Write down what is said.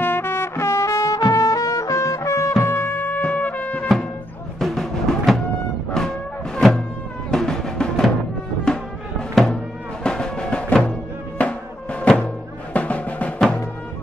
(no speech)